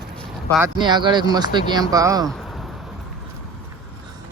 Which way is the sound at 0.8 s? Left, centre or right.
Centre.